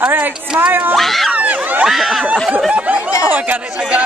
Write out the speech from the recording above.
All right, smile. Oh, I got it. I got it.